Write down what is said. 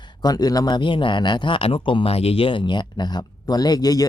ก่อนอื่นเรามาพิจารณานะ ถ้าอนุกรมมาเยอะๆอย่างเงี้ยนะครับ ตัวเลขเยอะ